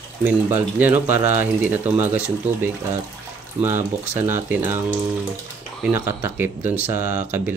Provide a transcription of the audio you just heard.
Main valve niya, no, para hindi na tumagas yung tubig at mabuksan natin ang pinakatakip doon sa kabila.